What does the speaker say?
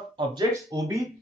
objects OB.